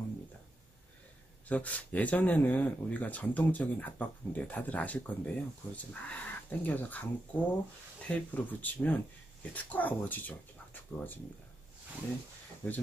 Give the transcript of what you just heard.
겁니다. 그래서 예전에는 우리가 전통적인 압박붕대 다들 아실 건데요. 그걸 이제 막 당겨서 감고 테이프로 붙이면 이게 두꺼워지죠. 이렇게 막 두꺼워집니다. 근데 요즘